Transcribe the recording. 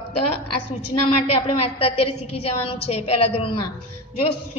ફક્ત આ સૂચના માટે આપણે વાંચતા અત્યારે શીખી જવાનું છે પહેલા ધોરણમાં. જો.